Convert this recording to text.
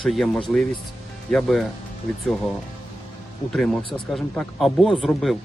Є можливість, я би від цього утримався, скажімо так, або зробив.